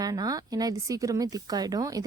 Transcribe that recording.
வேணாம், ஏன்னா இது சீக்கிரமே திக்காயிடும். இது.